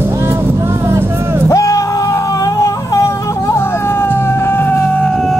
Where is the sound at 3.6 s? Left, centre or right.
Left.